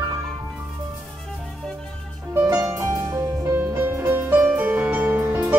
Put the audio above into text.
(no speech)